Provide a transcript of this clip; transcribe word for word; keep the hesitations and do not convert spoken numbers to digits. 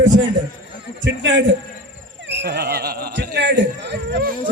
President Chitnaidu Chitnaidu.